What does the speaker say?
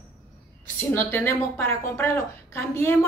Si no tenemos para comprarlo, cambiemos.